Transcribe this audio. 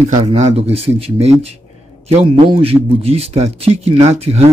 Encarnado recentemente, que é o monge budista Thich Nhat Hanh.